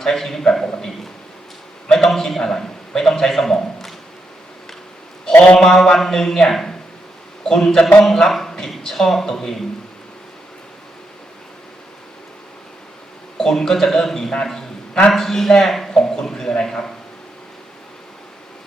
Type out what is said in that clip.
ใช้ชีวิตแบบปกติ ไม่ต้องคิดอะไร ไม่ต้องใช้สมอง พอมาวันหนึ่งเนี่ย คุณจะต้องรับผิดชอบตัวเอง คุณก็จะเริ่มมีหน้าที่ หน้าที่แรกของคุณคืออะไรครับ?